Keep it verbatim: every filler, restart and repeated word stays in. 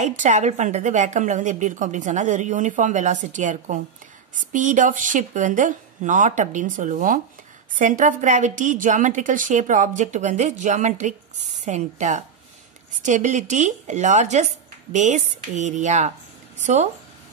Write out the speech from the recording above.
Light travel பண்ணுறது வேக்கம்ல வந்து எப்படி இருக்கும் அப்படின்னு சொன்னால் அது ஒரு யூனிஃபார்ம் வெலாசிட்டியாக இருக்கும். Speed of ship வந்து நாட் அப்படின்னு சொல்லுவோம். Centre of gravity geometrical shape ஆப்ஜெக்ட்டுக்கு வந்து geometric centre. Stability largest base area. So.